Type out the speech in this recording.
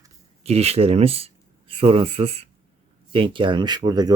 Girişlerimiz sorunsuz denk gelmiş. Burada.